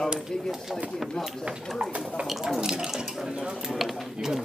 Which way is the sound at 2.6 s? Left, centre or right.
Centre.